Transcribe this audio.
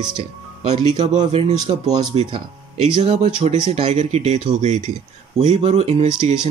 है और Leica boyfriend उसका बॉस भी था। एक जगह पर छोटे से टाइगर की डेथ हो गई थी, वहीं पर वो इन्वेस्टिगेशन।